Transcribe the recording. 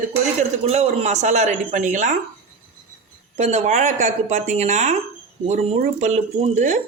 இது கொதிக்கிறதுக்குள்ளே ஒரு மசாலா ரெடி பண்ணிக்கலாம். இப்போ இந்த வாழைக்காய்க்கு பார்த்திங்கன்னா ஒரு முழு பல்லு பூண்டு.